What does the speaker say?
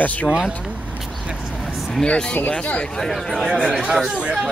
Restaurant. And there's Celeste.